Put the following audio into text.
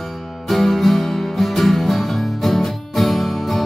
(no speech)